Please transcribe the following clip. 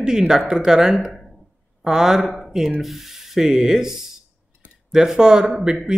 The inductor current are in phase. Therefore, between